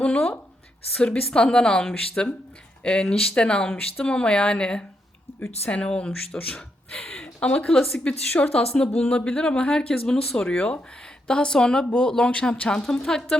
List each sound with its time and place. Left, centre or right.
0.0 s speech: centre